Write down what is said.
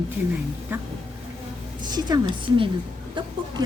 테마입니다. 시장 왔으면 떡볶이.